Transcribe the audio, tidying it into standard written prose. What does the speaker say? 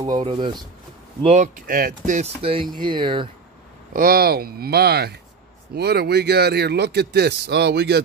Load of this. Look at this thing here. Oh my. What do we got here? Look at this. Oh, we got